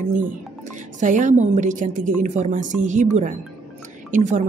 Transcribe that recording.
Saya mau memberikan 3 informasi hiburan.